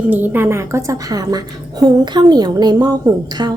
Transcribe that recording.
นี้นานาก็จะพามาหุงข้าวเหนียวในหม้อหุงข้าว